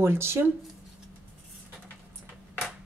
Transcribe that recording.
Дольче.